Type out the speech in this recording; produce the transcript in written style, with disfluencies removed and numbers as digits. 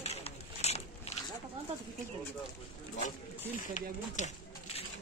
300 द्या गुंठ.